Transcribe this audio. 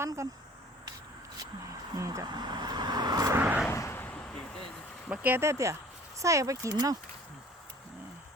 อนก่อน นี่จ้ะ บ่แก่แต๊เตี้ย ใส่เอาไปกิ๋นเนาะ